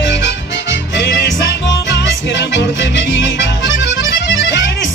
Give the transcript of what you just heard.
Eres algo más que el amor de mi vida. Eres